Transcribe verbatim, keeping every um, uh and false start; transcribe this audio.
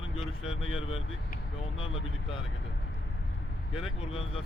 Görüşlerine yer verdik ve onlarla birlikte hareket ettik. Gerek organizasyon